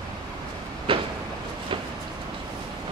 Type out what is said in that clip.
(no speech)